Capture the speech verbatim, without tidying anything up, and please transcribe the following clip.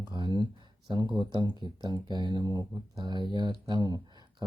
ขันธ์สังโฆตั้งจิตตั้งใจนะโมพุทธายะตั้ง